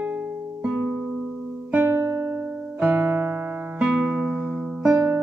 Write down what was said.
(no speech)